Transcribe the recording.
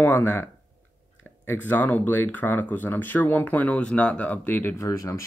On that Xenoblade Chronicles, and I'm sure 1.0 is not the updated version. I'm